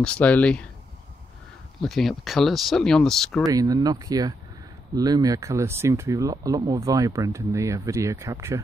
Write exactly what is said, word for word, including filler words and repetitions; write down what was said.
Slowly looking at the colours. Certainly on the screen, the Nokia Lumia colours seem to be a lot, a lot more vibrant in the uh, video capture.